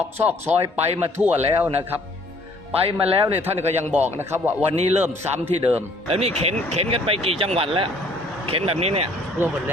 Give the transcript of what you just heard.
ซอกซอยไปมาทั่วแล้วนะครับ ไปมาแล้วเนี่ยท่านก็ยังบอกนะครับ ว่าวันนี้เริ่มซ้ำที่เดิม แล้วนี่เข็นกันไปกี่จังหวัดแล้ว เข็นแบบนี้เนี่ย ทั่วหมด.